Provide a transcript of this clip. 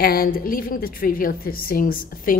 And leaving the trivial things.